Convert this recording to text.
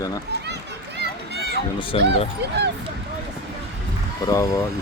Yana. Yunus Emre. Bravo.